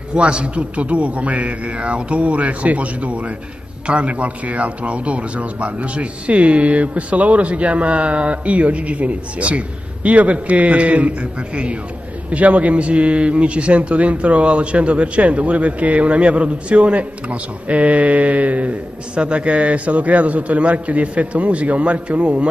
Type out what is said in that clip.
Quasi tutto tuo come autore e compositore, tranne qualche altro autore se non sbaglio, sì. Sì, questo lavoro si chiama Io, Gigi Finizio. Sì. Io perché... Perché io? Diciamo che mi ci sento dentro al 100%, pure perché è una mia produzione. Lo so. È stato creato sotto il marchio di Effetto Musica, un marchio nuovo, un